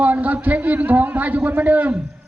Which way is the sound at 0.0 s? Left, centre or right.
Right.